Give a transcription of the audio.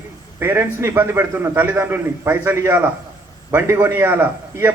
పేరెంట్స్ని ఇబ్బంది పెడుతున్న తల్లిదండ్రుల్ని పైసలు ఇయ్యాలా, బండి కొనియాలా, ఇయ్య.